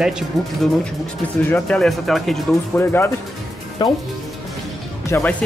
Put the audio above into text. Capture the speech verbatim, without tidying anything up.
Netbooks ou notebooks precisam de uma tela, e essa tela aqui é de doze polegadas, então já vai ser.